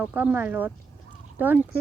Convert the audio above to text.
ก็มาลด ต้นคริ